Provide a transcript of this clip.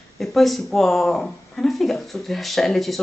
E poi si può... È una figa, tutte le ascelle ci sono.